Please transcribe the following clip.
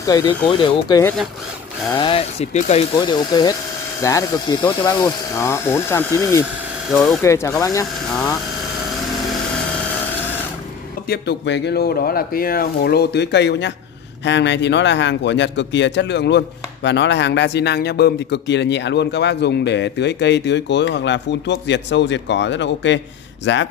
Cây tưới cối đều ok hết nhá. Đấy, xịt tưới cây cối đều ok hết. Giá thì cực kỳ tốt cho bác luôn. Đó, 490.000. Rồi ok, chào các bác nhá. Đó. Tiếp tục về cái lô đó là cái hồ lô tưới cây nhá. Hàng này thì nó là hàng của Nhật, cực kỳ chất lượng luôn. Và nó là hàng đa di năng nhá, bơm thì cực kỳ là nhẹ luôn, các bác dùng để tưới cây, tưới cối hoặc là phun thuốc diệt sâu diệt cỏ rất là ok. Giá.